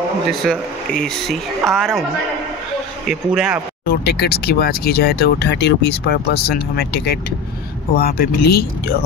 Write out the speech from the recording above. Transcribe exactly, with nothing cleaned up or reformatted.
This A C आ रहा हूँ, ये पूरा है। आप तो टिकट्स की बात की जाए तो थर्टी रुपीज़ पर पर्सन हमें टिकट वहाँ पे मिली।